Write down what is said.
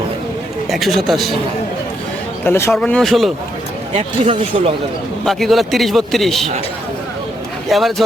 127। তাহলে সর্বনিম্ন 16। এক পিস আছে 16,000। বাকিগুলো 30-32 এভারেজ।